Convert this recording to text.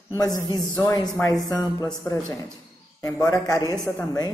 Umas visões mais amplas para a gente. Embora careça também.